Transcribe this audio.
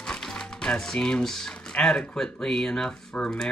That seems adequately enough for